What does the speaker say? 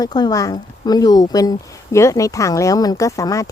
ค่อยๆวาง มันอยู่เป็นเยอะในถังแล้วมันก็สามารถ